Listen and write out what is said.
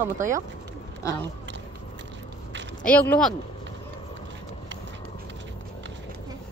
Mo tuyok? Ah. Ayaw luhag.